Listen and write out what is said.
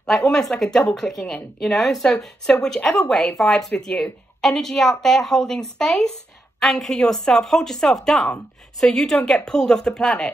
Like almost like a double clicking in, you know? So whichever way vibes with you, energy out there holding space, anchor yourself, hold yourself down so you don't get pulled off the planet.